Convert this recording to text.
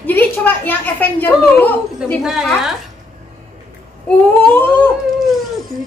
Jadi coba yang Avenger dulu kita buka ya.